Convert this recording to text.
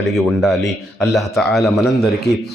కలిగి ఉండాలి. అల్లాహ్ తఆలా మనందరికీ.